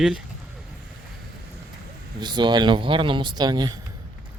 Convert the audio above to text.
Візуально в гарному стані.